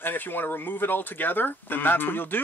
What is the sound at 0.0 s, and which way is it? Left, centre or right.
Speech, left.